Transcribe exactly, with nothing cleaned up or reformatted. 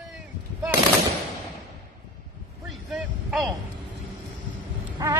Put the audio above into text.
Present on.